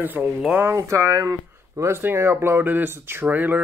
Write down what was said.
It's a long time. The last thing I uploaded is a trailer.